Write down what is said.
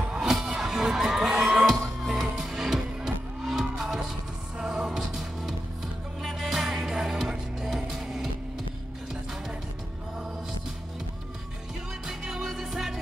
You would think we in orbit. All the sheets are soaked. I'm glad that I ain't gotta work today, 'cause last night I did the most. Girl, you would think I was inside.